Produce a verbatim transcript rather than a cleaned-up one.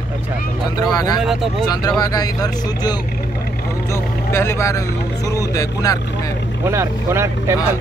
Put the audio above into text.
अच्छा। चंद्रभागा चंद्रभागा इधर सूर्य जो पहली बार शुरू होता है कोणार्क में। कोणार्क कोणार्क टेम्पल।